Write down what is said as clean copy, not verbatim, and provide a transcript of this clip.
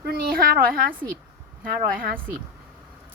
รุ่นนี้550 550